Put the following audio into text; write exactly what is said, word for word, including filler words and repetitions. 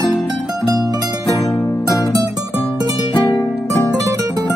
(no speech)